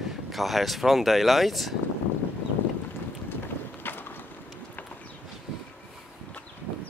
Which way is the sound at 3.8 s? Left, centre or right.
Left.